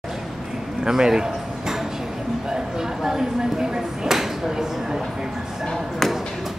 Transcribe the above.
I'm ready. Potbelly is my favorite sandwich place.